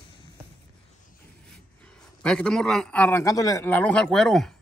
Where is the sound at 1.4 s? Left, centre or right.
Centre.